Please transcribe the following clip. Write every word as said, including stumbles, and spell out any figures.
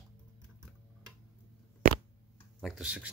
Like the six.